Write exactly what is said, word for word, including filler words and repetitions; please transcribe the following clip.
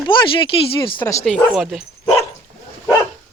Боже, який звір страшний ходить.